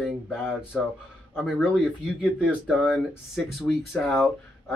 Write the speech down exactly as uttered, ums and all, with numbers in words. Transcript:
Bad. So, I mean, really, if you get this done six weeks out,